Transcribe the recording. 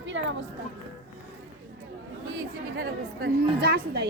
পিঠার অবস্থা। কি পিঠার অবস্থা? যা আছে তাই।